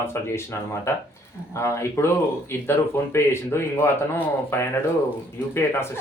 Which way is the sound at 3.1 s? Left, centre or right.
Left.